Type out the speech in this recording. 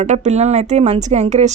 పిల్లల్ని అయితే మంచిగా ఎంకరేజ్.